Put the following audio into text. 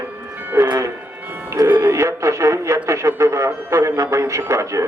Jak to się odbywa, powiem na moim przykładzie.